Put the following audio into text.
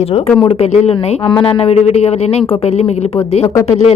ఇంకా 3 పెళ్లిళ్ళు ఉన్నాయి. అమ్మ నాన్న విడివిడిగా వెళ్ళినా ఇంకో పెళ్లి మిగిలిపోద్ది. ఒక్క పెళ్లి.